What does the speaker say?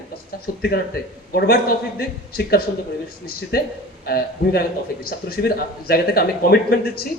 সত্যিকার অর্থে গড়বার তৌফিক দিক, শিক্ষার সুন্দর পরিবেশ নিশ্চিতে ভূমিকা রাখার তৌফিক দিক। ছাত্র শিবির জায়গা থেকে আমি কমিটমেন্ট দিচ্ছি।